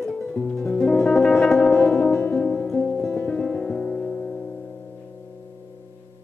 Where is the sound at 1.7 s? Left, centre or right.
Left.